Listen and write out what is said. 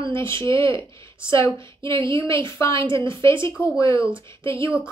This year. So, you know, you may find in the physical world that you are